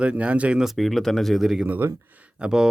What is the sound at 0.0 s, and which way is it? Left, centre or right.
Speech, right.